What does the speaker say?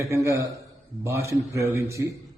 రకంగా భాషను ప్రయోగించి.